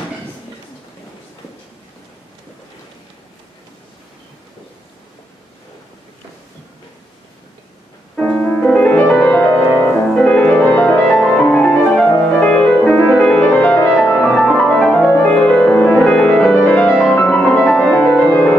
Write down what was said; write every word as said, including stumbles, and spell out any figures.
(no speech)